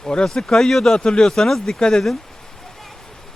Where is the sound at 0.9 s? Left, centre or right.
Left.